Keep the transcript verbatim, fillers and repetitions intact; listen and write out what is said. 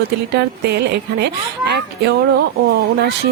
প্রতি লিটার তেল এখানে এক ইউরো ও উনাশি।